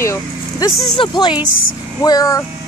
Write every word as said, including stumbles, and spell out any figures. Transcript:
This is the place where